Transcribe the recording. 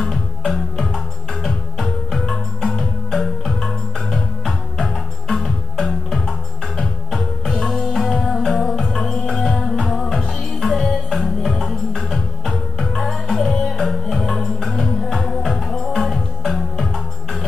Te amo, te amo, she says to me. I hear pain in her voice.